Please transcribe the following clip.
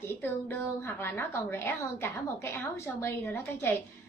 Chỉ tương đương hoặc là nó còn rẻ hơn cả một cái áo sơ mi rồi đó các chị.